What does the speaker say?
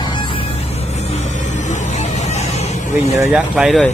วิ่งระยะไกลด้วย